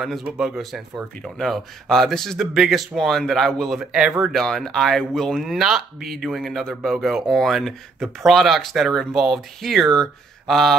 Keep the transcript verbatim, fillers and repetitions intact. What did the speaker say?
Is what BOGO stands for if you don't know. Uh, this is the biggest one that I will have ever done. I will not be doing another BOGO on the products that are involved here. Uh,